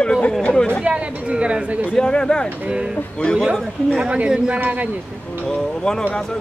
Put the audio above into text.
Oria agende. Oyo bono. Abageni mbaraganyete. Bono gasa.